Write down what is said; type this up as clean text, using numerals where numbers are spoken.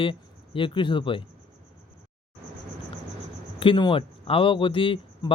21 रुपये. किनवट आवक होती.